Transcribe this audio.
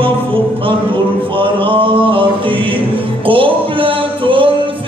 وفقة الفراق قبلة.